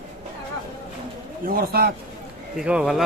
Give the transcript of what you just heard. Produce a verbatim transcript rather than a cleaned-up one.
কি অবস্থা? কি খবর, ভালো?